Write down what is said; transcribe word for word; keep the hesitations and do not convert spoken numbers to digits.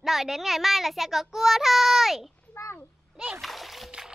Đợi đến ngày mai là sẽ có cua thôi. Vâng, đi.